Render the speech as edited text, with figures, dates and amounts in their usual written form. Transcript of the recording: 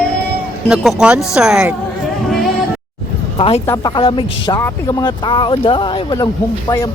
Nagko-concert. Kahit napakalamig, shopping ang mga tao dahil walang humpay ang